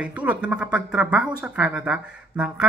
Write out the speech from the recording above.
Pahintulot na makapagtrabaho sa Canada ng